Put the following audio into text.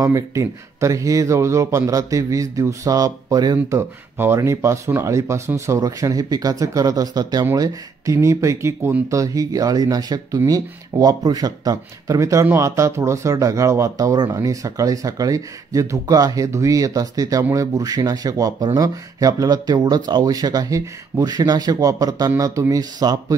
Emamectin तर हे जवळजवळ 15 ते 20 दिवसापर्यंत फवारणीपासून अळीपासून संरक्षण हे पिकाचं करत असतात. त्यामुळे तिन्हीपैकी कोणतंही अळीनाशक तुम्ही वापरू शकता. तर मित्रांनो, आता थोडंसं ढगाळ वातावरण आणि सकाळी सकाळी जे धुकं आहे, धुई येत असते, त्यामुळे बुरशीनाशक वापरणं हे आपल्याला तेवढंच आवश्यक आहे. बुरशीनाशक वापरताना तुम्ही साफ